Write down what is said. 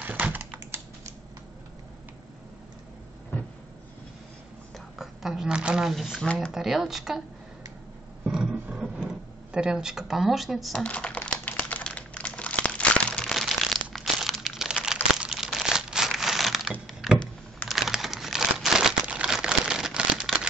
Так, также нам понадобится моя тарелочка, тарелочка-помощница.